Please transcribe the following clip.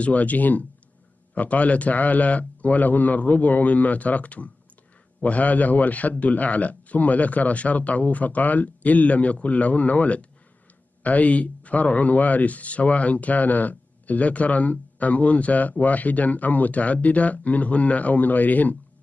أزواجهن، فقال تعالى: ولهن الربع مما تركتم، وهذا هو الحد الأعلى. ثم ذكر شرطه فقال: إن لم يكن لهن ولد، أي فرع وارث، سواء كان ذكرا أم أنثى، واحدا أم متعددا، منهن أو من غيرهن.